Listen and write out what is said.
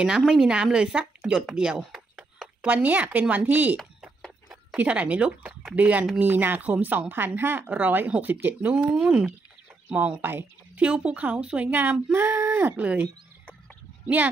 นะไม่มีน้ำเลยสักหยดเดียว วันนี้เป็นวันที่เท่าไหร่ไม่รู้ เดือนมีนาคม 2567 นู่น มองไปทิวภูเขาสวยงามมากเลย เนี่ย